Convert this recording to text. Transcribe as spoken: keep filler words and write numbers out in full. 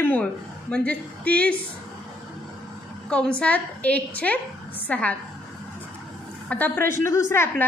मूळ म्हणजे तीस कंसात एक छेद सहा. आता प्रश्न दुसरा आपला.